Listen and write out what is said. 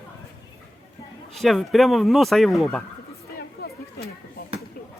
Ще прямо в носа і в лоба. Тут стояв клас, ніхто не купав.